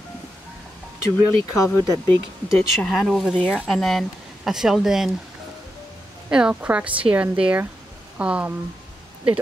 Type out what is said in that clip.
to really cover that big ditch I had over there. And then I filled in, you know, cracks here and there. It